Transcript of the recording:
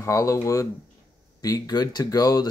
Hollowood be good to go. The